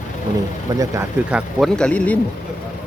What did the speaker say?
มื้อนี้บรรยากาศคือคักฝนกะลิ่นลิ่น